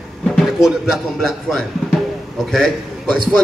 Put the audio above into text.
They call it black on black crime, okay? But it's funny.